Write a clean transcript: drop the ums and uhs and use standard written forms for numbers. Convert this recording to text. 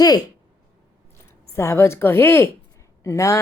છે. સાવજ કહે, ના.